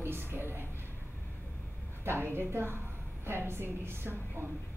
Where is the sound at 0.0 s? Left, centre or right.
Right.